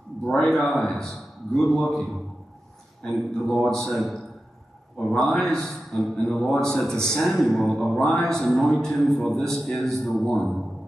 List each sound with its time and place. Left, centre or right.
0.2 s a man's voice: centre